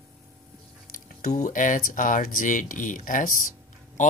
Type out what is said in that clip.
2HRZES.